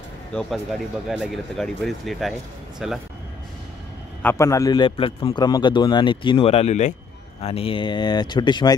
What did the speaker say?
जवळपास गाडी बघायला गेलं तर गाडी बरीच लेट आहे. चला, आपण आलेलो आहे प्लॅटफॉर्म क्रमांक 2 आणि 3वर आलेलो आहे. आणि छोटीशी माहिती.